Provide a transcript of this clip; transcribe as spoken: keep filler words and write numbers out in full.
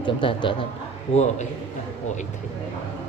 Chúng ta trở thành vô ý, vô ý thị.